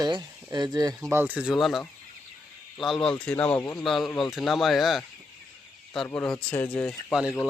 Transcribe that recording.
এই যে বালতি ঝোলানো, লাল বালতি নামাবো, লাল বালতি নামায়া তারপরে হচ্ছে যে পানিগুলো।